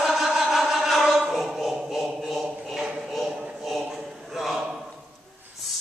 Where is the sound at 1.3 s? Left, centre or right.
Centre.